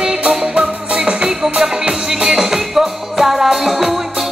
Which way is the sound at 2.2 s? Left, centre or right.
Centre.